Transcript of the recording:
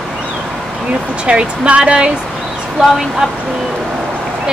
Beautiful cherry tomatoes flowing up the